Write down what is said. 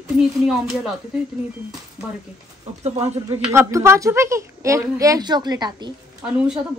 इतनी इतनी आमलियां लाते थे, इतनी इतनी भर के। अब तो 5 रुपए की। अब तो 5 रुपए की एक चॉकलेट आती। अनुषा तो।